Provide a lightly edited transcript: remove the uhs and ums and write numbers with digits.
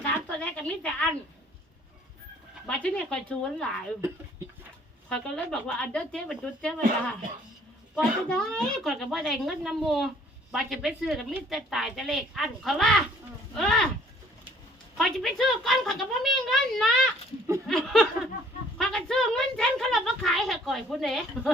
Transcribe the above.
ถามตัวแรกก็มีแต่อัน บัดที่นี่ข่อยชวนหลาย ข่อยก็เลยบอกว่าอันเดอร์เทวดุเทวดา พอจะได้ข่อยก็บ่ได้เงินนำหมู่บัดจะไปซื้อก็มีแต่ตายแต่เลขอันข่อยว่า เออ ข่อยจะไปซื้อก่อนข่อยก็บ่มีเงินนะ ข่อยก็ซื้อเงินแทนเขาเรามาขายให้ข่อยพุ่นเด้